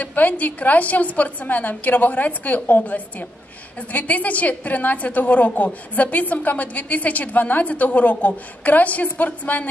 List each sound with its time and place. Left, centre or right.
0.0 s a woman's voice: left